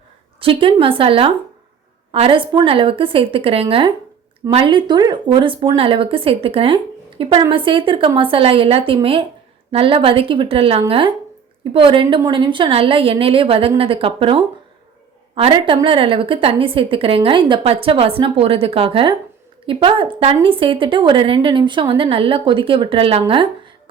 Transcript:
Chicken masala அரை spoon அளவுக்கு சேர்த்துக்கிறேங்க. மல்லித்தூள் 1 ஸ்பூன் அளவுக்கு சேர்த்துக்கிறேன். இப்போ நம்ம சேர்த்துருக்க மசாலா எல்லாத்தையுமே நல்லா வதக்கி விட்டுறலாங்க. இப்போ ஒரு 2-3 நிமிஷம் நல்லா எண்ணெயிலே வதங்கினதுக்கப்புறம் அரை டம்ளர் அளவுக்கு தண்ணி சேர்த்துக்கிறேங்க, இந்த பச்சை வாசனை போகிறதுக்காக. இப்போ தண்ணி சேர்த்துட்டு ஒரு 2 நிமிஷம் வந்து நல்லா கொதிக்க விட்டுறலாங்க.